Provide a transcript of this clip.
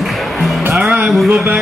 All right, we'll go back.